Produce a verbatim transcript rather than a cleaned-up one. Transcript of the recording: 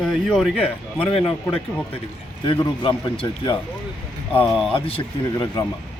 E ಅವರಿಗೆ ಮನವಿಯನ್ನು ಕೊಡೋಕ್ಕೆ ಹೋಗ್ತಾ ಇದ್ದೀವಿ. ತೇಗೂರು ಗ್ರಾಮ ಪಂಚಾಯಿತಿಯ ಆ, ಆದಿಶಕ್ತಿ ನಗರ ಗ್ರಾಮ.